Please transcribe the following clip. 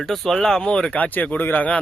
சொல்லாம ஒரு காட்சியை கொடுக்குறாங்க.